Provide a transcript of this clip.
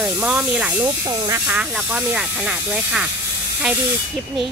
หม้อมีหลายรูปทรงนะคะ แล้วก็มีหลายขนาดด้วยค่ะ ใครดีคลิปนี้